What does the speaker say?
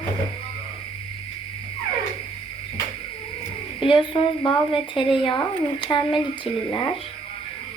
Biliyorsunuz bal ve tereyağı mükemmel ikililer.